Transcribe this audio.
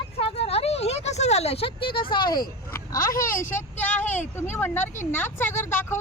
सागर, अरे हे कसं झालं, शक्य कसं आहे? आहे, शक्य आहे. तुम्ही म्हणणार की नाथसागर दाखव.